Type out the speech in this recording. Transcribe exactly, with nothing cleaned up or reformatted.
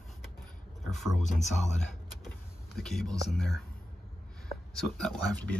They're frozen solid, the cables in there. So that will have to be